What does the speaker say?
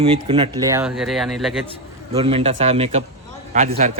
मी इतकं नटले वगैरे आणि लगेच 2 मिनिटाचा मेकअप आधीसारखा.